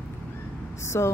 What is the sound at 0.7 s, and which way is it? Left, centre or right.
Speech, left.